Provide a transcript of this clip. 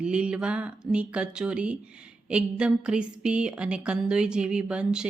લીલવાની કચોરી એકદમ ક્રિસ્પી અને કંદોઈ જેવી બનશે.